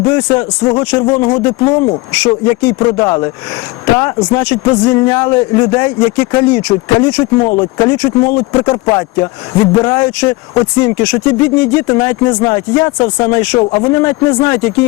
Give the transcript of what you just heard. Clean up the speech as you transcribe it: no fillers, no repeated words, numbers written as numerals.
Добився свого червоного диплому, який продали, та, значить, позвільняли людей, які калічуть молодь Прикарпаття, відбираючи оцінки, що ті бідні діти навіть не знають. Я це все знайшов, а вони навіть не знають, які.